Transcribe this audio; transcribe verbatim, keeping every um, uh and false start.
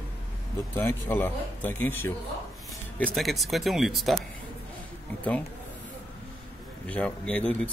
Do tanque, olha lá, o tanque encheu. Esse tanque é de cinquenta e um litros, tá? Então, já ganhei dois litros.